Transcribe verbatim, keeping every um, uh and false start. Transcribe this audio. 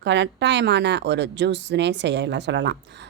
கட்டாயமான ஒரு ஜூஸ்னே செய்யலாம் சொல்லலாம்.